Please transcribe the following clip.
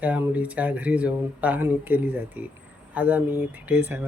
मुलीच्या घरी जाऊन पाहणी केली जाते. आज आम्ही थिटे साहेब.